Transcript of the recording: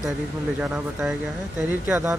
तहरीर में ले जाना बताया गया है। तहरीर के आधार।